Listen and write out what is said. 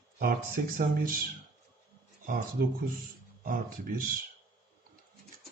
Artı 81, artı 9, artı 1.